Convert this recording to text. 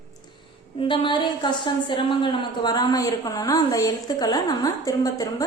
இந்த மாதிரி கஷ்டம் சிரமங்கள் நமக்கு வராமல் இருக்கணும்னா அந்த எழுத்துக்களை நம்ம திரும்ப திரும்ப.